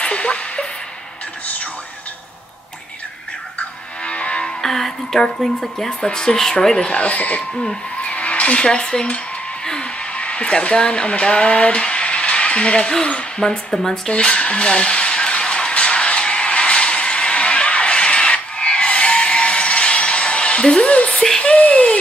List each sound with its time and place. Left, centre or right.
0.0 s a sound: left
3.5 s music: left
4.6 s a woman's voice: centre
5.9 s a woman's voice: centre
7.0 s speech: left
8.0 s a sound: left
8.6 s dishes: centre
10.1 s speech: left; by 14.1 s centre
14.1 s a sound: left